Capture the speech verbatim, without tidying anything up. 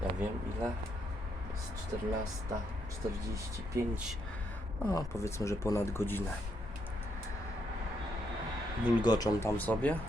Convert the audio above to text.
Ja wiem ile. Jest czternasta czterdzieści pięć. No, powiedzmy, że ponad godzinę. Bulgoczą tam sobie.